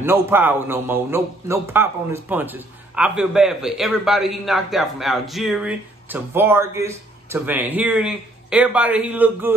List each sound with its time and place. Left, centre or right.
0.0 s a man's voice: centre